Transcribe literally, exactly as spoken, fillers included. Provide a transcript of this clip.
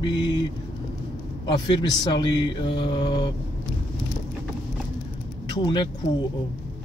Bi afirmisali e, tu neku.